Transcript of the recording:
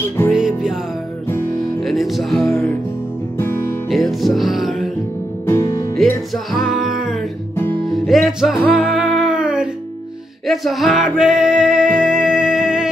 A graveyard, and it's a hard, it's a hard, it's a hard, it's a hard, it's a hard rain.